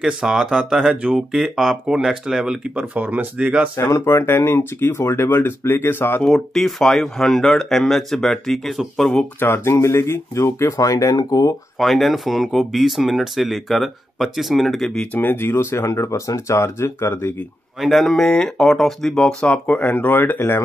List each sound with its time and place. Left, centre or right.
0.0 s speech: centre; by 3.3 s right
3.7 s speech: left
6.2 s speech: centre
9.4 s speech: left
11.8 s speech: centre
15.1 s speech: left
17.7 s speech: centre
19.6 s speech: left